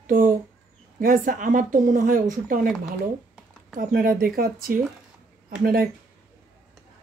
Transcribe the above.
তো গাইস, আমার তো মনে হয় ওষুধটা অনেক ভালো। তো আপনারা দেখাচ্ছি, আপনারা।